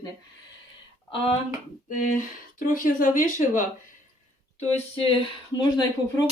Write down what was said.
А трохи залишила, то можна і попробувати.